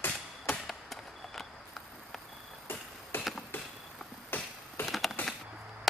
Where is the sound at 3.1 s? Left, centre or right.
Left.